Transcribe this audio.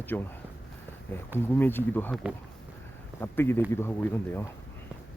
좀 궁금해지기도 하고 납득이 되기도 하고 이런데요.